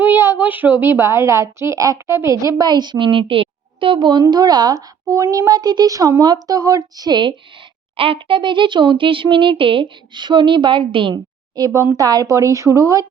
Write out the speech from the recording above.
August রবিবার রাত্রি 1টা বেজে 22 মিনিটে। তো বন্ধুরা, পূর্ণিমা তিথি সমাপ্ত হচ্ছে 1টা বেজে 34 মিনিটে শনিবার দিন এবং তারপরেই শুরু হচ্ছে।